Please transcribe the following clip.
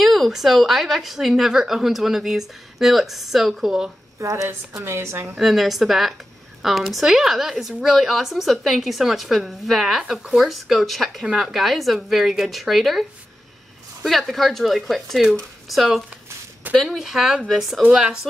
So I've actually never owned one of these, and they look so cool. That is amazing. And then there's the back. So yeah, that is really awesome. So thank you so much for that. Of course, go check him out, guys. A very good trader. We got the cards really quick, too. So then we have this last one.